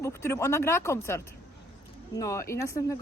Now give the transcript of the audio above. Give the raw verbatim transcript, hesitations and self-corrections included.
W którym ona grała koncert. No i następnego